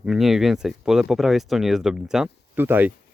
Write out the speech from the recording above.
Mniej więcej po prawej stronie jest drobnica. Tutaj.